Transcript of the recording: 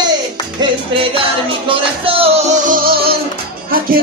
Entregar mi corazón a quien.